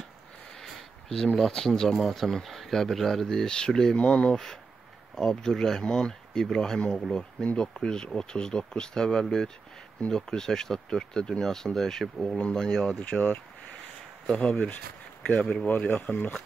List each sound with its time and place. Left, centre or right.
0.6 s speech: centre
2.0 s speech: centre; by 4.4 s left
5.1 s speech: centre
13.0 s speech: left
14.2 s speech: centre
14.5 s speech: left